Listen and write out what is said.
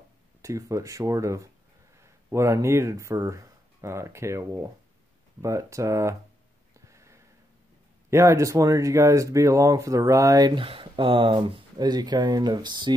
2 foot short of what I needed for Kaowool. But yeah, I just wanted you guys to be along for the ride. As you kind of see.